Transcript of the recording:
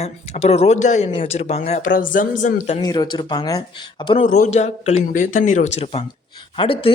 அப்புறம் ரோஜா எண்ணெய் வச்சுருப்பாங்க. அப்புறம் ஜம்ஜம் தண்ணீரை வச்சுருப்பாங்க. அப்புறம் ரோஜாக்களினுடைய தண்ணீரை வச்சுருப்பாங்க. அடுத்து.